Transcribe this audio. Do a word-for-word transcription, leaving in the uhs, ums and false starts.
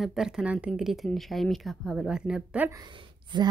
ነበር። ትናንት እንግዲህ ትንሽ ሀይሚ ከፋ ብሏት ነበር።